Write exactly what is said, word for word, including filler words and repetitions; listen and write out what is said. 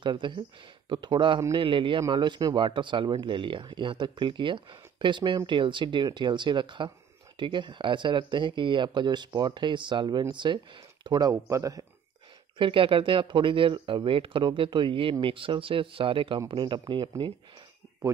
करते हैं। तो थोड़ा हमने ले लिया, मान लो इसमें वाटर सॉल्वेंट ले लिया, यहाँ तक फिल किया। फिर इसमें हम T L C T L C रखा, ठीक है। ऐसे रखते हैं कि ये आपका जो स्पॉट है इस सॉल्वेंट से थोड़ा ऊपर रहे। फिर क्या करते हैं, आप थोड़ी देर वेट करोगे तो ये मिक्सर से सारे कंपोनेंट अपनी अपनी।